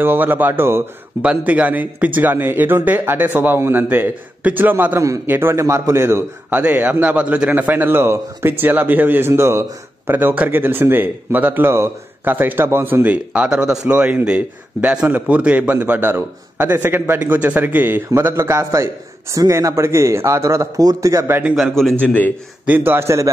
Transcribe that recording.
ఓవర్ల పాటు బంతి కానీ పిచ్ కానీ ఎటుంటే అటే స్వభావం ఉందంతే. పిచ్లో మాత్రం ఎటువంటి మార్పు లేదు. అదే అహ్మదాబాద్లో జరిగిన ఫైనల్లో పిచ్ ఎలా బిహేవ్ చేసిందో ప్రతి ఒక్కరికి తెలిసిందే. మొదట్లో కాస్త ఎక్స్ట్రా బౌన్స్ ఉంది, ఆ తర్వాత స్లో అయింది, బ్యాట్స్మెన్లు పూర్తిగా ఇబ్బంది పడ్డారు. అదే సెకండ్ బ్యాటింగ్ వచ్చేసరికి మొదట్లో కాస్త స్వింగ్ అయినప్పటికీ ఆ తర్వాత పూర్తిగా బ్యాటింగ్ అనుకూలించింది. దీంతో ఆస్ట్రేలియా